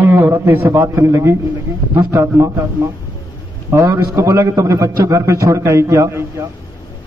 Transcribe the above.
औरत ने इससे बात करने लगी, दुष्ट आत्मा, और इसको बोला कि तुम अपने बच्चों घर पे छोड़ के आई क्या?